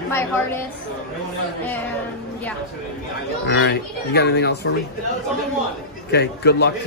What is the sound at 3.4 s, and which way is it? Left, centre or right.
A man's voice, left.